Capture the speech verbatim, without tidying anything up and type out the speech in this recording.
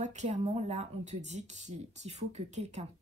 Clairement, là, on te dit qu'il, qu'il faut que quelqu'un